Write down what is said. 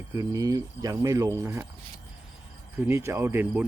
คืนนี้ยังไม่ลงนะฮะ คืนนี้จะเอาเด่นบน